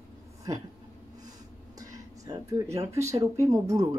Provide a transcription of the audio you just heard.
J'ai un peu salopé mon boulot.